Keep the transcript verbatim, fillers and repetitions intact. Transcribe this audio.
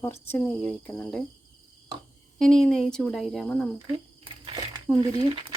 കുറച്ച് നെയ്യ് ഒഴിക്കുന്നുണ്ട്. ഇനി ഈ നെയ്യ് ചൂടായി വരുമ്പോൾ നമുക്ക് മുന്തിരിയും.